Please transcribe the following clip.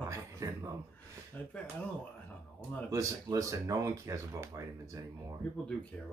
Iron in them. I don't know. I'm not a Listen, no one cares about vitamins anymore. People do care.